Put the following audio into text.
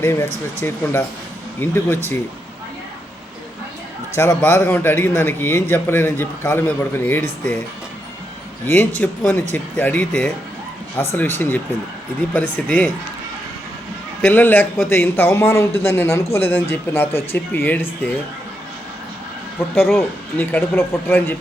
ఏం ఎక్స్ప్రెస్ చేయకుండా ఇంటికి వచ్చి చాలా బాధగా ఉంటే అడిగిన దానికి ఏం చెప్పలేనని చెప్పి కాళ్ళ మీద పడుకొని ఏడిస్తే, ఏం చెప్పు అని చెప్తే అడిగితే అసలు విషయం చెప్పింది. ఇది పరిస్థితి, పిల్లలు లేకపోతే ఇంత అవమానం ఉంటుందని నేను అనుకోలేదని చెప్పి నాతో చెప్పి ఏడిస్తే, పుట్టరు నీ కడుపులో పుట్టరు అని చెప్పి.